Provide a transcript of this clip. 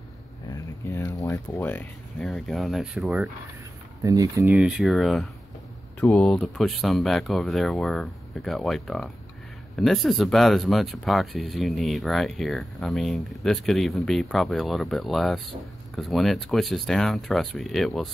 And again, wipe away. There we go, and that should work. Then you can use your tool to push some back over there where it got wiped off. And this is about as much epoxy as you need right here. I mean, this could even be probably a little bit less, because when it squishes down, trust me, it will.